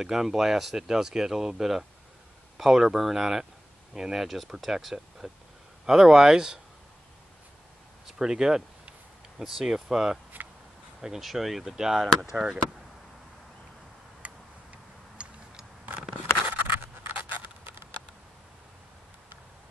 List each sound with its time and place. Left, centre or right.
0.0 s speech: centre
4.3 s speech: centre
8.1 s speech: centre
10.3 s a sound: right
11.0 s speech: centre
14.2 s tick-tock: right
16.4 s writing: right